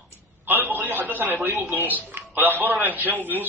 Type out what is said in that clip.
قال البخاري: حدثنا إبراهيم بن موسى قال أخبرنا هشام بن يوسف.